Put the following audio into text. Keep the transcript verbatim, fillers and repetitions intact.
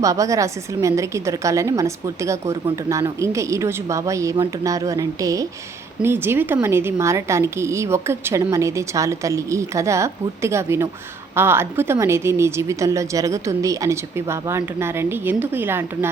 బాబాగారు ఆశీస్సులు మీ అందరికీ దొరకాలని మనస్ఫూర్తిగా కోరుకుంటున్నాను. ఇంకా ఈరోజు బాబా ఏమంటున్నారు అని అంటే, నీ జీవితం అనేది మారటానికి ఈ ఒక్క క్షణం అనేది చాలు తల్లి. ఈ కథ పూర్తిగా విను, ఆ అద్భుతం అనేది నీ జీవితంలో జరుగుతుంది అని చెప్పి బాబా అంటున్నారండి. ఎందుకు ఇలా అంటున్నారు?